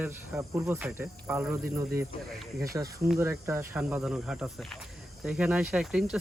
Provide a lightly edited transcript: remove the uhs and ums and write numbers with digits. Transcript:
পূর্ব সাইডে পালরদী নদীর ঘেঁষা সুন্দর একটা শান বাঁধানো ঘাট আছে। তো এখানে এসে একটা।